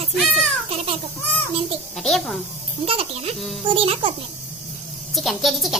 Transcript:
పచ్చిమిర్చి, కరివేపాకు, మెంతి. గట్టిగా చెప్పు. ఇంకా గట్టిగానా? పుదీనా, కొత్తిమీర. Chicken, KG chicken.